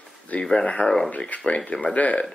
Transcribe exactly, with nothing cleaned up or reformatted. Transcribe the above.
The Van Harlems explained to my dad.